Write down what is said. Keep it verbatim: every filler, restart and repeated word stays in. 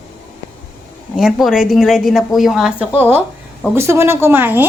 Ayan po, ready ready na po yung aso ko. Oh. O, gusto mo nang kumain?